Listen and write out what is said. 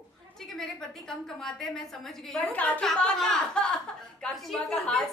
ठीक है, मेरे पति कम कमाते हैं, मैं समझ गई हूँ। पर काकी माँ का हाथ।